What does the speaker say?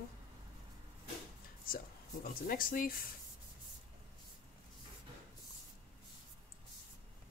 So move on to the next leaf.